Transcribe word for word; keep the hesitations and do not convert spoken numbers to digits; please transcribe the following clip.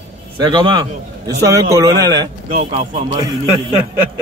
C'est comment? Je suis avec colonel, hein?